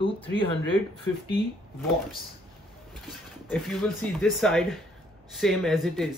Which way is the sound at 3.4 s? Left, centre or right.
Centre.